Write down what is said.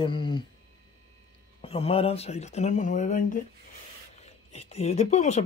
Los Marantz, ahí los tenemos, 920. Después vamos a